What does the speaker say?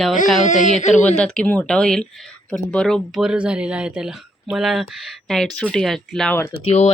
त्यावर काय होतं, हे तर बोलतात की मोठा होईल, पण बरोबर झालेला आहे त्याला. मला नाईट सूट घातला आवडतात. ती.